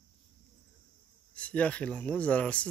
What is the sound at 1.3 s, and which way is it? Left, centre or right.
Speech, centre.